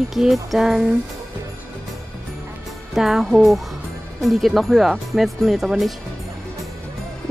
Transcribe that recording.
Die geht dann da hoch. Und die geht noch höher. Mehr sieht man jetzt aber nicht.